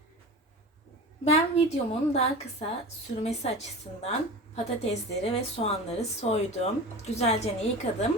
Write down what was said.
Ben videomun daha kısa sürmesi açısından patatesleri ve soğanları soydum. Güzelce yıkadım.